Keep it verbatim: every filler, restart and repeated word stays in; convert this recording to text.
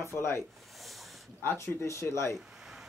For like, I treat this shit like.